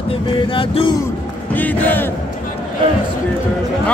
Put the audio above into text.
Det vinder du i den.